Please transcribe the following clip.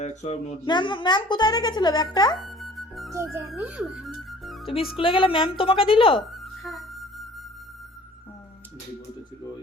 সব note. Ma'am ma'am কোথায় রেখেছিল ব্যাগটা? কে জানে ম্যাম। তুমি স্কুলে গেলে ম্যাম তোমাকে দিল? হ্যাঁ। এই বইটা ছিল।